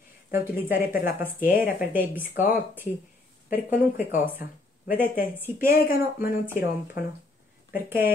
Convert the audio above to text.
Da utilizzare per la pastiera, per dei biscotti, per qualunque cosa. Vedete, si piegano ma non si rompono, perché